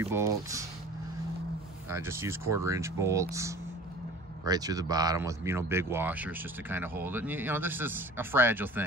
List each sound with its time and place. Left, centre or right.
0.0 s speech: centre
2.0 s speech: centre